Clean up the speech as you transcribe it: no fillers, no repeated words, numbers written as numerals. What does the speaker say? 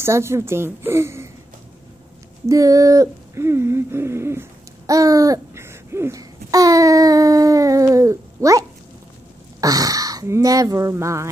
Such a thing. What? Never mind.